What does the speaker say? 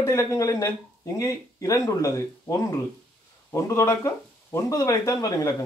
இலக்கங்கள் என்ன? இங்கே 2 உள்ளது, 1 1 தொடக்கம் 9 வரைத்தான் வரும் இலக்கங்கள்.